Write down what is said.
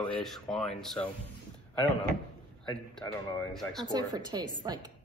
Ish wine, so I don't know. I don't know an exact score. I'd say for taste, like.